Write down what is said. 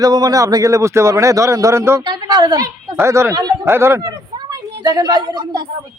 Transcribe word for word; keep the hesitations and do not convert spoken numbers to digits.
যাবো মানে আপনি গেলে বুঝতে পারবেন। এই ধরেন, ধরেন তো, এই ধরেন, এই ধরেন। দেখেন ভাই, এটা কিন্তু খারাপ হচ্ছে।